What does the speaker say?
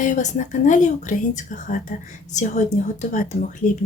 Вітаю вас на каналі Українська хата. Сьогодні готуватиму хлібні.